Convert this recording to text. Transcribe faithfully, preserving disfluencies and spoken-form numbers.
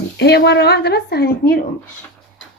هي مرة واحدة بس هنتني القماش.